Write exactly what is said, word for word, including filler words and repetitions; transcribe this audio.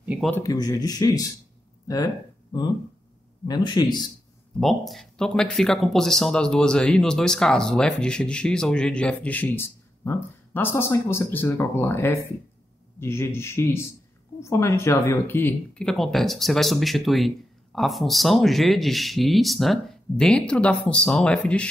Enquanto que o g de x é um menos x, tá bom? Então, como é que fica a composição das duas aí nos dois casos, o f de g de x ou o g de f de x? Né? Na situação em que você precisa calcular f de g de x, conforme a gente já viu aqui, o que que acontece? Você vai substituir a função g de x, né, dentro da função f de